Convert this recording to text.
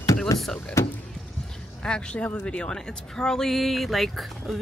It was so good. I actually have a video on it. It's probably like a